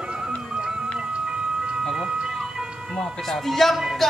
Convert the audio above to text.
Apa? Mau HP Setiap.